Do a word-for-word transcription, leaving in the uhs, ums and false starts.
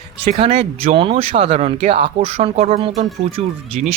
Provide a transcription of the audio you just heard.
সেখানে জনসাধারণকে আকর্ষণ করবার মতন প্রচুর জিনিস।